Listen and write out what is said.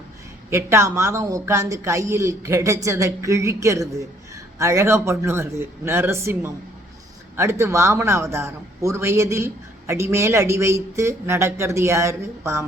8ஆம் மாதம் உட்காந்து கையில் கிடைச்சதை கிழிக்கிறது, அழகாக பண்ணும் அது நரசிம்மம். அடுத்து வாமன அவதாரம். ஒரு வயதில் அடிமேல் அடி வைத்து நடக்கிறது யார்? வாம.